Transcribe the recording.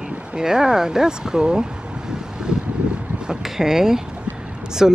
Yeah, that's cool. Okay. So.